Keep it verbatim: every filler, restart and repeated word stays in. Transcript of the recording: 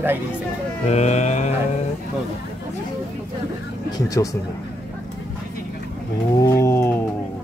大理石。へえ。どうぞ。緊張するな。おお。